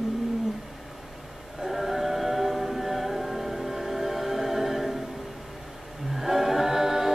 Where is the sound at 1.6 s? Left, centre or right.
Centre.